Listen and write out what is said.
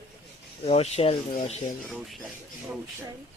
Rochelle, Rochelle. Rochelle. Rochelle.